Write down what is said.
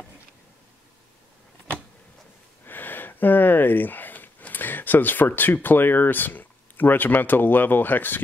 Alrighty. So it's for two players, regimental level, hex.